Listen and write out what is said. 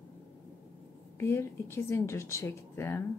1 2 zincir çektim.